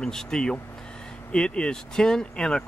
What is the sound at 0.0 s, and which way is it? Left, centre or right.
Speech, centre.